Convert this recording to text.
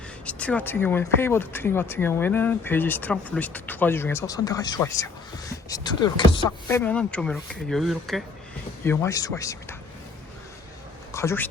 시트 같은 경우에는 Favored trim 같은 경우에는 베이지 시트랑 블루 시트 두 가지 중에서 선택하실 수가 있어요. 시트도 이렇게 싹 빼면은 좀 이렇게 여유롭게 이용하실 수가 있습니다. 가죽.